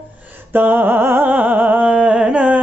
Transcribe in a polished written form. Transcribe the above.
தான.